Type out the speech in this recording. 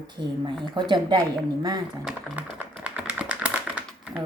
เคไหมเขาจะได้อันนี้มากจ้ะ